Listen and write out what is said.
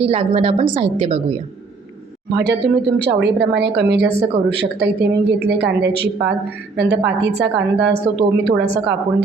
लागणारं आपण साहित्य बघूया. भाज्या तुम्ही तुमच्या आवडीप्रमाणे कमी जास्त करू शकता. इथे मी घेतले कांद्याची पात, नंतर पातीचा कांदा असतो तो मी थोडासा कापून.